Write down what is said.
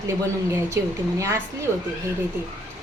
बनवून घ्यायचे होते म्हणे, असली होते हे रे ते.